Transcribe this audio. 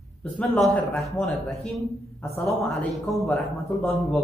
بسم الله الرحمن الرحیم. السلام علیکم و رحمت الله و.